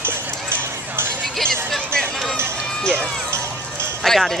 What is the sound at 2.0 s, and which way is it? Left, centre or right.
Run, centre.